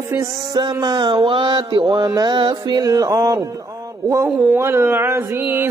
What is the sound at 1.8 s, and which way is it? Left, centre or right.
Music, right.